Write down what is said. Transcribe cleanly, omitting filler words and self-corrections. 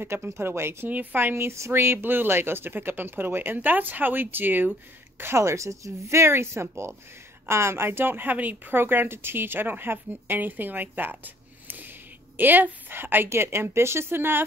Pick up and put away. Can you find me 3 blue Legos to pick up and put away? And that's how we do colors. It's very simple. I don't have any program to teach. I don't have anything like that. If I get ambitious enough,